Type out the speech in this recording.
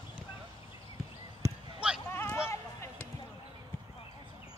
Ouais.